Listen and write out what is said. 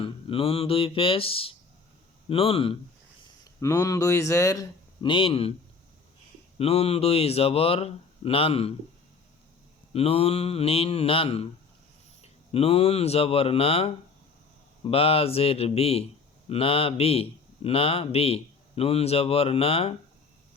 নুন দুই পেশ নুন, নুন দুই জের নিন, নুন দুই জবর নান, নুন নিন নান, নুন জবর না, বা জের বি, না বি, না বি, নুন জবর না।